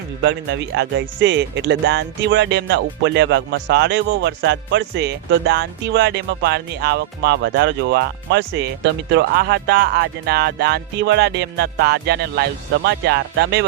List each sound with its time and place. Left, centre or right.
0.2 s speech: right